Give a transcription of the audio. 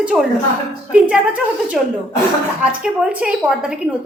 চললো, 3-4 বছর হতে চললো। আজকে বলছে এই পর্দাটা কি নতুন।